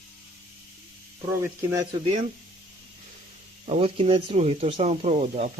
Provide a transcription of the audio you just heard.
Провід кінець один, а от кінець другий, того ж самого провода.